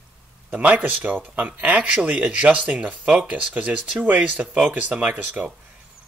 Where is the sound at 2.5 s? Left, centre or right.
Right.